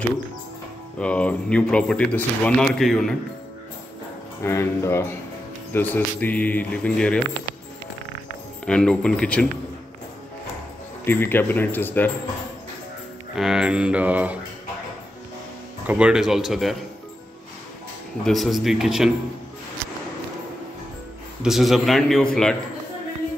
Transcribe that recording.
New property. This is 1 RK unit, and this is the living area and open kitchen. TV cabinet is there, and cupboard is also there. This is the kitchen. This is a brand new flat.